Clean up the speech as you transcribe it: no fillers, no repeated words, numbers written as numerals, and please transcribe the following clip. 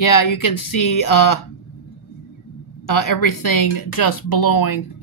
Yeah, you can see everything just blowing.